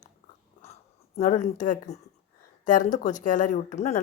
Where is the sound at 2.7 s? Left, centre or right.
Left.